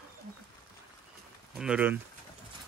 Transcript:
오늘은.